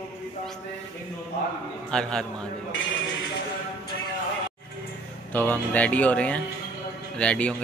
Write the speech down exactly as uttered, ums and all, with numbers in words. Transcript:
हर हर महादेव। तो अब हम रेडी हो रहे हैं, रेडी होंगे।